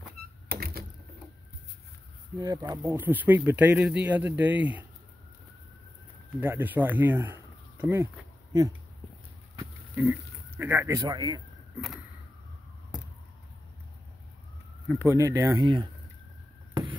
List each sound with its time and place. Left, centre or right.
0.5 s a sound: right
2.3 s speech: centre
6.4 s speech: centre
9.6 s pig: centre
10.6 s speech: centre
14.9 s speech: centre